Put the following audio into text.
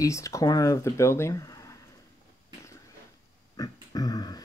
East corner of the building.